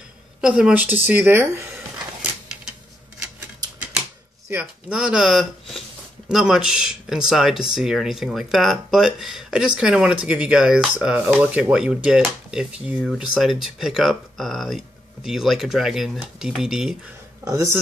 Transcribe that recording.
Nothing much to see there. So yeah, not much inside to see or anything like that, but I just kind of wanted to give you guys a look at what you would get if you decided to pick up the Like a Dragon DVD. This is